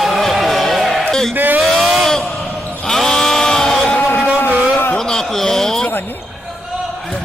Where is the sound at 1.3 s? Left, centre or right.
Right.